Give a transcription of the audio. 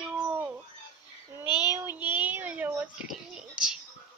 Meu Deus, eu vou aqui, gente.